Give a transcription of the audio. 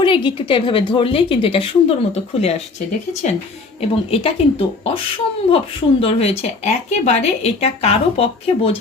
গিট্টুটা এভাবে ধরলেই কিন্তু এটা সুন্দর মতো খুলে আসছে, দেখেছেন? এবং এটা কিন্তু অসম্ভব সুন্দর হয়েছে, একেবারে এটা কারো পক্ষে বোঝা।